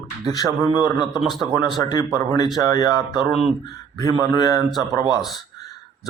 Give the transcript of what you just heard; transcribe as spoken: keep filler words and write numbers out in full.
दीक्षाभूमीवर नतमस्तक होण्यासाठी परभणीच्या या तरुण भीम अनुयायांचा प्रवास.